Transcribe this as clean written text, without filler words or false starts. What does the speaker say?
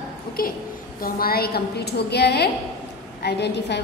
Okay, तो हमारा ये कंप्लीट हो गया है। आइडेंटिफाई।